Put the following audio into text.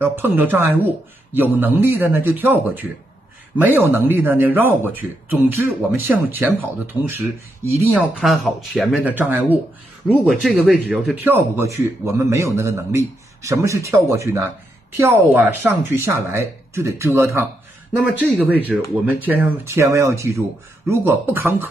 要碰着障碍物，有能力的呢就跳过去，没有能力的呢绕过去。总之，我们向前跑的同时，一定要看好前面的障碍物。如果这个位置要是跳不过去，我们没有那个能力。什么是跳过去呢？跳啊，上去下来就得折腾。那么这个位置，我们千万千万要记住，如果不坎坷。